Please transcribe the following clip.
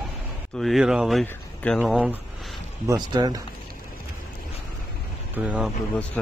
तो ये रहा भाई केलोंग बस स्टैंड। तो यहाँ पे बस।